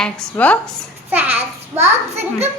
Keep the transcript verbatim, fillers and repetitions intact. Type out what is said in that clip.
Box. Socks box. ఇంకా.